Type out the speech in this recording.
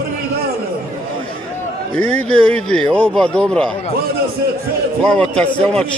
Ide, ide, oba dobra. Plavota Selmač.